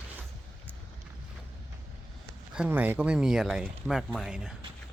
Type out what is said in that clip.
ข้างในก็ไม่มีอะไรมากมายนะ